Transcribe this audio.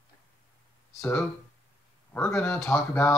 So we're going to talk about